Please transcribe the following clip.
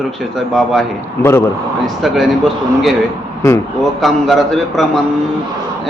सुरक्षेचा बाब आहे. आणि सगळ्यांनी बसवून घ्यावे व कामगाराचं बी प्रमाण.